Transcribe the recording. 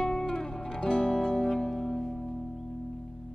(no speech)